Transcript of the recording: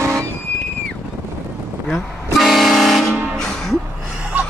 Yeah.